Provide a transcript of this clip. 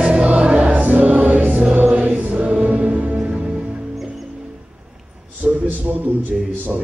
सर्वेस्पर तुमचे.